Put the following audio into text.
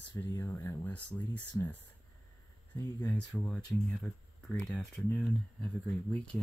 This video at West Ladysmith. Thank you guys for watching. Have a great afternoon. Have a great weekend.